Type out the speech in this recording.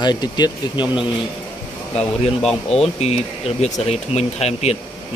ហើយតិចទៀតគឺខ្ញុំនឹងបាទបង្រៀនបងប្អូនពីរបៀបសេរីធ្មេញថែមទៀត។